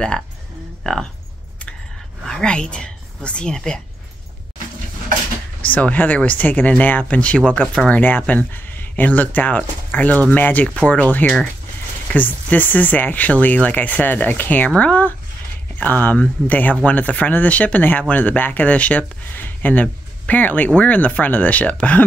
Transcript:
That. So, all right, we'll see you in a bit. So Heather was taking a nap, and she woke up from her nap and looked out our little magic portal here, because this is actually, like I said, a camera. They have one at the front of the ship and they have one at the back of the ship, and apparently we're in the front of the ship.